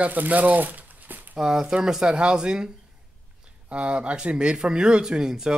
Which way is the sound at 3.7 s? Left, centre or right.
Right.